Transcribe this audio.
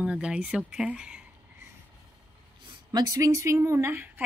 Mga guys, okay? Mag-swing-swing muna.